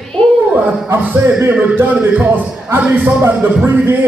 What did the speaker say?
Ooh, I'm saying being redundant because I need somebody to breathe in.